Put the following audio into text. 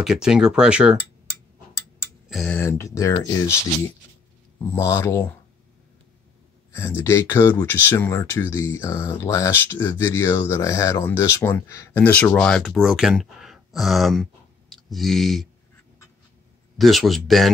At finger pressure, and there is the model and the date code, which is similar to the last video that I had on this one. And this arrived broken. This was bent.